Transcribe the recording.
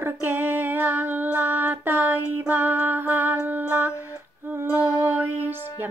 Korkealla taivaalla lois. Ja.